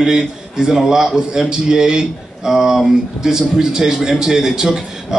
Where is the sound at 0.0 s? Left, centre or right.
Centre.